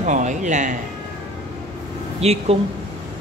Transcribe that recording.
Hỏi là Di cung.